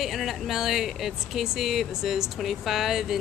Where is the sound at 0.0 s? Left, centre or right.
Centre.